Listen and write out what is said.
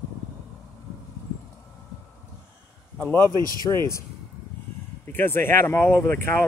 I love these trees because they had them all over the Colorado.